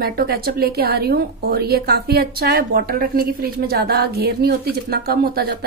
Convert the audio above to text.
Tomato ketchup लेके आ रही हूँ और ये काफी अच्छा है। बॉटल रखने की फ्रिज में ज्यादा घेर नहीं होती, जितना कम होता जाता।